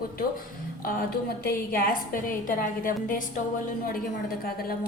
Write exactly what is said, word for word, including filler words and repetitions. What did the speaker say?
ಕೂತು ಅದು ಮತ್ತು ಈ ಗ್ಯಾಸ್ ಬೇರೆ ಈ ಥರ ಆಗಿದೆ. ಒಂದೇ ಸ್ಟೌವಲ್ಲೂ ಅಡುಗೆ ಮಾಡೋದಕ್ಕಾಗಲ್ಲ.